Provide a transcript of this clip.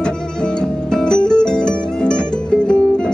(no speech)